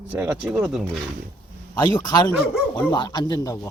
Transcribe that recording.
쇠가 찌그러드는 거예요, 이게. 아, 이거 가는 지 얼마 안 된다고.